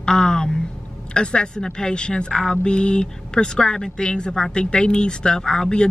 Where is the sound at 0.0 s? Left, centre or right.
Centre.